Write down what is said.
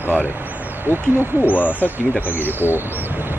あれ。沖の方はさっき見た限りこう、